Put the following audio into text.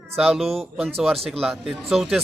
चालू पंचवार्षिकला ते चौथे.